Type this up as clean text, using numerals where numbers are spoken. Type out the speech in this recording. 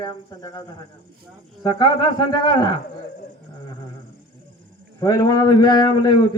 व्यायाम संध्याकाळ धरा का? सकाळ 10, संध्याकाळ 10. हा. पहिलवानाचा व्यायाम लय होते.